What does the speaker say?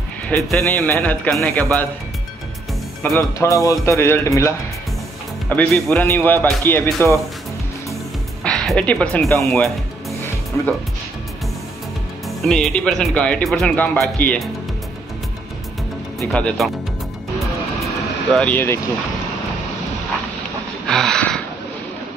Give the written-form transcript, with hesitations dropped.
इतनी मेहनत करने के बाद मतलब थोड़ा बहुत तो रिजल्ट मिला, अभी भी पूरा नहीं हुआ है, बाकी अभी तो 80% काम हुआ है, अभी तो नहीं 80% काम, 80% काम बाकी है, दिखा देता हूँ। तो यार ये देखिए।